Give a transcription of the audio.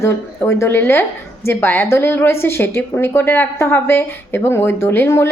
ওই দলিলের যে বায়া দলিল রয়েছে সেটি নিকটে রাখতে হবে এবং ওই দলিল মূল্যে।